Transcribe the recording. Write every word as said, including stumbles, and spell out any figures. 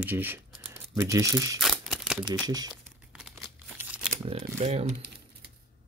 Vagishish. Vagishish. And then bam.